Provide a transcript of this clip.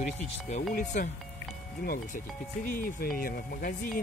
Туристическая улица, где много всяких пиццерий, сувенирных магазинов.